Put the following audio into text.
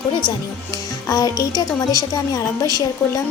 করে জানিও। আর এইটা তোমাদের সাথে আমি আরেকবার শেয়ার করলাম।